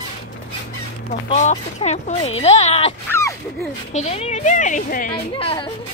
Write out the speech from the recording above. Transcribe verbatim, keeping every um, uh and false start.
Don't fall off the trampoline. Ah! He didn't even do anything. I know.